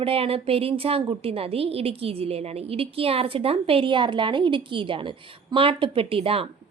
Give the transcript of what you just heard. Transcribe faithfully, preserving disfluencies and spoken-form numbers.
എവിടെയാണ്? പെരിഞ്ചാംകുട്ടി നദി ഇടുക്കി ജില്ലയിലാണ്. Idukki arch dam പെരിയാറിലാണ്, ഇടുക്കിയിലാണ്. Mattupetty dam.